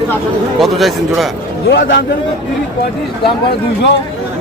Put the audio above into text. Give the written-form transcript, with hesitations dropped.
কত চাইছেন জোড়া? জোড়া দাম 30-35, দাম করে 200।